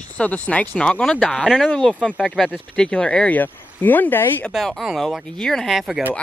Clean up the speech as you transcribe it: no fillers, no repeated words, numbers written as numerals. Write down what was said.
So the snake's not gonna die. And another little fun fact about this particular area, one day about, I don't know, like a year and a half ago,